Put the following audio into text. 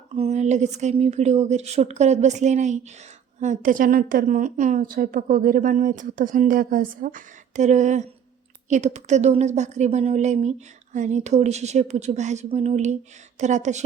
लगेच काही मी व्हिडिओ वगैरे शूट करत बसले नाही. त्याच्यानंतर मग स्वयंपाक वगैरे बनवायचं होतं संध्याकाळचा. तर इथं फक्त दोनच भाकरी बनवल्या मी आणि थोडीशी शेपूची भाजी बनवली. तर आता.